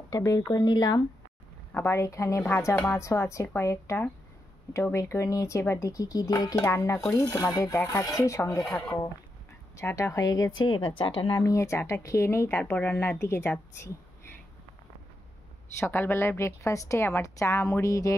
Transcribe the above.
এটা বের করে নিলাম। আবার এখানে ভাজা মাছও আছে কয়েকটা, এটাও বের করে নিয়েছি। এবার দেখি কি দিয়ে কি রান্না করি, তোমাদের দেখাচ্ছি, সঙ্গে থাকো। চাটা হয়ে গেছে, এবার চাটা নামিয়ে চাটা খেয়ে নেই, তারপর রান্নার দিকে যাচ্ছি। সকালবেলার ব্রেকফাস্টে আমার চা মুড়ি।